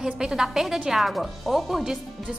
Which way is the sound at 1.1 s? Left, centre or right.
Centre.